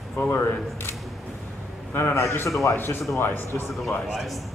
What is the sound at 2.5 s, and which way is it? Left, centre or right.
Speech, left.